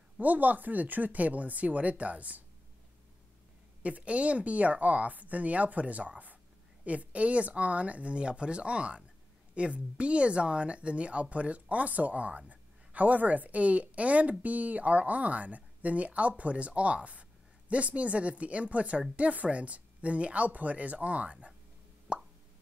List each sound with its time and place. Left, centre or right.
0.2 s speech: right
3.8 s speech: right
22.1 s plop: right